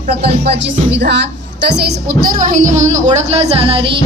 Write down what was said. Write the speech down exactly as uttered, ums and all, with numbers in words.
प्रकल्पाची सुविधा तसेच उत्तर वाहिनी म्हणून ओळखला जाणारी.